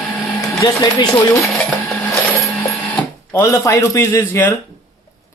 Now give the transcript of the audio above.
Just let me show you. All the 5 rupees is here.